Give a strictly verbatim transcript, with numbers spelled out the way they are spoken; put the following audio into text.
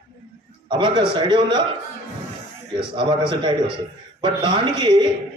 Abacus idea ఉందా? Yes, abacus అంటే idea వస్తుంది. బట్ దానికి.